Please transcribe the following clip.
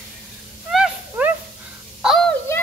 Ruff, ruff. Oh, yeah.